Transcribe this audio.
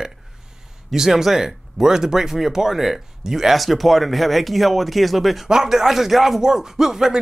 You see what I'm saying? Where's the break from your partner at? You ask your partner to help. Hey, can you help with the kids a little bit? I just get off of work.